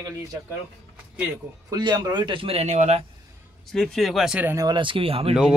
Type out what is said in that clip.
के लिए चेक करो, ये देखो fully embroidery touch में रहने वाला है। स्लीव से देखो ऐसे रहने वाला है, इसके यहाँ पे।